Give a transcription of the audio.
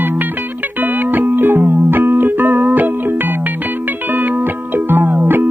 (no speech)